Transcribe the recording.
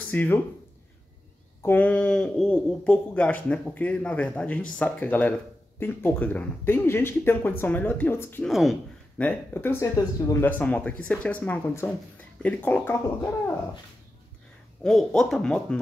Possível com o pouco gasto, né? Porque na verdade a gente sabe que a galera tem pouca grana. Tem gente que tem uma condição melhor, tem outros que não, né? Eu tenho certeza que o dono dessa moto aqui, se ele tivesse mais uma condição, ele colocava logo era outra moto.